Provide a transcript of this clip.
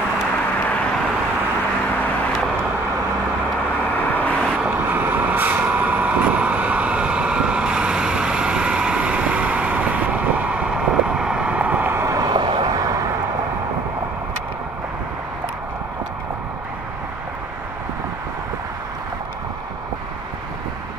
(no speech)